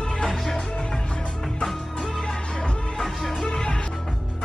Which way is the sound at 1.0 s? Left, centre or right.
Left.